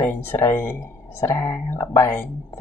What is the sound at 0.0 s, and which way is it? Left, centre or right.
Speech, left.